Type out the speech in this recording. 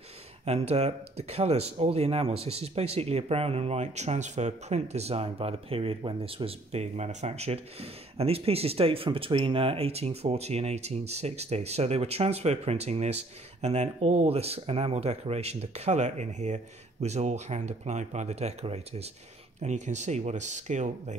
And the colours, all the enamels, this is basically a brown and white transfer print design by the period when this was being manufactured. And these pieces date from between 1840 and 1860. So they were transfer printing this, and then all this enamel decoration, the colour in here, was all hand applied by the decorators. And you can see what a skill they